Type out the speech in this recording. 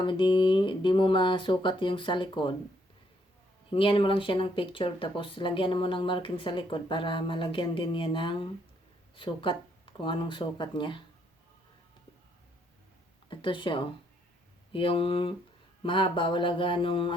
Di mo masukat yung sa likod, hingian mo lang siya ng picture tapos lagyan mo ng marking sa likod para malagyan din niya ng sukat kung anong sukat niya. Ito siya oh. Yung mahaba, wala ganong.